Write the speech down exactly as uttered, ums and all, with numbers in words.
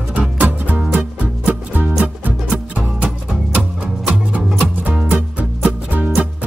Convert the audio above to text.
(no speech)